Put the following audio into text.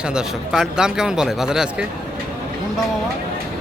দর্শক, পার দাম কেমন বলে বাজারে আজকে? কোনটা বাবা?